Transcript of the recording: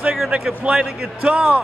Singer that can play the guitar.